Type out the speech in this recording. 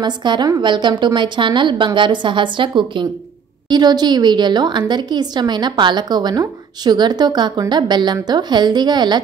నమస్కారం. Welcome to my channel Bangaru Sahasra cooking. ఈరోజు ఈ వీడియోలో అందరికీ ఇష్టమైన పాలకోవను షుగర్తో కాకుండా బెల్లంతో హెల్తీగా ఎలా